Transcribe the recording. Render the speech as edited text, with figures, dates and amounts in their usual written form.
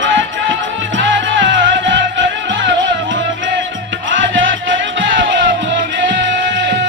उद्धार आल्या कर्म भूमी, आल्या कर्म भूमी.